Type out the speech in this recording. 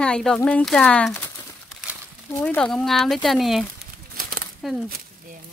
ค่ะ อีกดอกหนึ่งจ้า อุ้ย ดอกงามๆ เลยจ้านี่ นั่น แดง